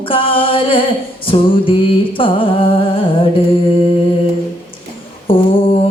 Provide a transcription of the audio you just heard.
ഓംകാര ശ്രുതി പാട്. ഓം.